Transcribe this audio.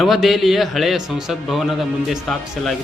ನವದೆಹಲಿಯ ಹಳೆಯ ಸಂಸತ್ ಭವನದ ಮುಂದೆ ಸ್ಥಾಪಿಸಲಾಗಿರುವ.